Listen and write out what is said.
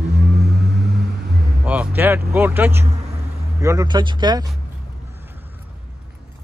Oh, cat, go touch. You want to touch cat?